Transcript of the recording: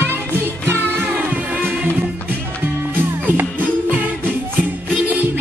みんなで作り。